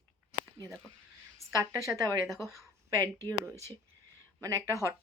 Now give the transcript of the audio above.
এ দেখো স্কার্টটার সাথে আবার এ দেখো প্যান্টিও রয়েছে, মানে একটা হট।